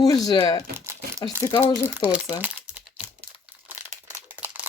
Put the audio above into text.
Дуже. Аж цікаво вже, хто це.